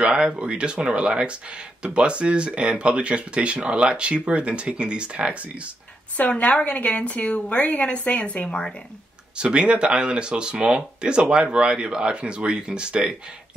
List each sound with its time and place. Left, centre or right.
0.0 s speech: right
6.1 s a woman's voice: left
9.4 s speech: centre